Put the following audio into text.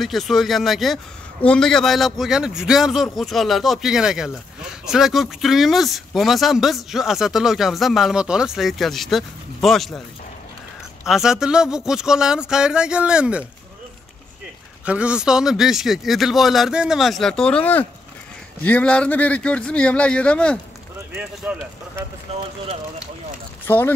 So'yilgandan keyin o'rniga baylab qo'ygani juda ham zo'r qo'chqorlarni olib kelgan ekanlar. Sizlar ko'p kuttirmaymiz, bo'lmasam biz shu Asadullo ukamizdan ma'lumot olib sizlarga yetkazishni boshladik. Asadullo, bu qo'chqorlarimiz qayerdan keldi endi? Qirg'izistonning Beshkek, Edilboylarda endi mana shular, to'g'rimi? Yemlarini berib ko'rdingizmi? Yemlar yedimi? Bir hafta sinab olsaveradi, olgan odam. Soni.